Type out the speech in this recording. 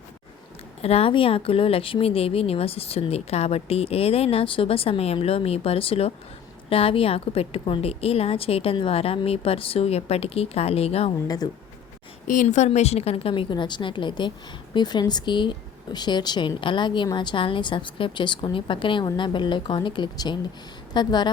రావి ఆకులో లక్ష్మీదేవి నివసిస్తుంది కాబట్టి ఏదైనా శుభ సమయంలో మీ పర్సులో రావి ఆకు పెట్టుకోండి. ఇలా చేయటం ద్వారా మీ పర్సు ఎప్పటికీ ఖాళీగా ఉండదు. ఈ ఇన్ఫర్మేషన్ కనుక మీకు నచ్చినట్లయితే మీ ఫ్రెండ్స్కి షేర్ చేయండి. అలాగే మా ఛానల్ని సబ్స్క్రైబ్ చేసుకుని పక్కనే ఉన్న బెల్ ఐకాన్ని క్లిక్ చేయండి. తద్వారా.